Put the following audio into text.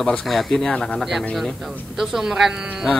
Harus ngeliatin ya anak-anak yang main ini. Untuk seumuran. Nah,